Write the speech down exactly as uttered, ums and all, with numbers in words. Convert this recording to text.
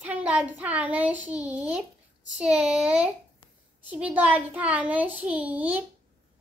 삼 더하기 사는 십, 칠, 십이 더하기 사는 십.